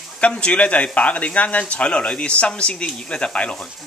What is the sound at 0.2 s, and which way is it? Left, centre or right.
Speech, centre.